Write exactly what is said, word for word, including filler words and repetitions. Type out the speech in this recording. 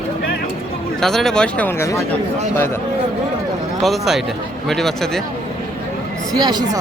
চাচার এটা বয়স কেমন গাভি? ছয় দাঁত। কত চাই এটা বেটি বাচ্চা দিয়ে? ছিয়াশি।